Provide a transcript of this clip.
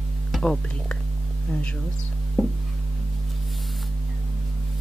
Oblic în jos.